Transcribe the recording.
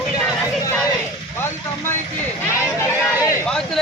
బాధిత అమ్మాయికి బాధితుల.